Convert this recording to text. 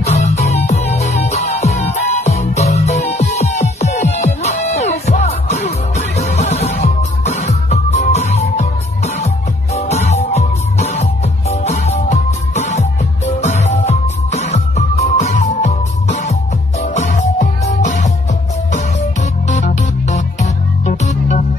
(no speech)